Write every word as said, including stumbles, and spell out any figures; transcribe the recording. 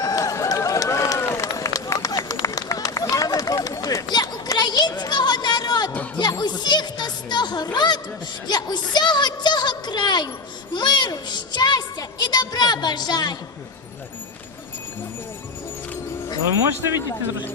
Для українського народу, для усіх, хто з того роду, для усього цього краю, миру, щастя і добра бажаю. Ви можете відійти трошки?